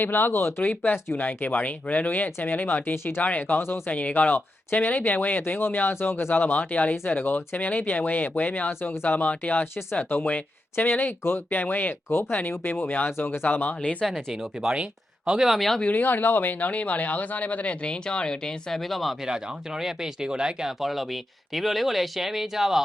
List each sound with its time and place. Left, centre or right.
0.0 s speech: left
9.9 s speech: left
10.2 s speech: left
14.0 s speech: centre
15.3 s speech: centre
15.5 s speech: centre
15.8 s speech: left; by 18.8 s centre
18.9 s speech: centre
19.8 s speech: centre
20.7 s speech: centre